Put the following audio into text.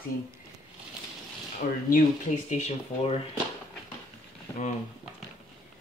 Or new PlayStation 4.